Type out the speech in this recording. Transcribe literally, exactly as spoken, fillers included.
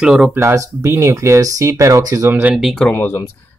Chloroplast, B nucleus, C peroxisomes and D chromosomes.